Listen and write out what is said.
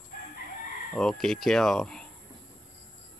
ʻO ke kea.